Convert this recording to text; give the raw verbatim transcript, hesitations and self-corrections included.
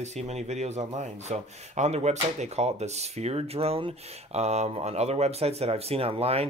See many videos online. So on their website, they call it the Sphere Drone. Um, on other websites that I've seen online,